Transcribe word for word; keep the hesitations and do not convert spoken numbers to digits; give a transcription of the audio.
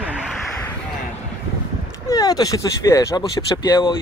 Nie, to się coś, wiesz, albo się przepięło i